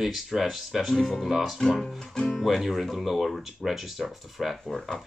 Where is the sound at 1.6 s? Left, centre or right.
Centre.